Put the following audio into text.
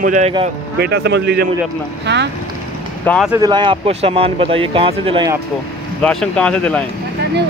हो जाएगा, बेटा समझ लीजिए मुझे अपना। हाँ। कहाँ से दिलाएं आपको सामान बताइए, कहाँ से दिलाएं आपको राशन, कहाँ से दिलाएं? पता नहीं।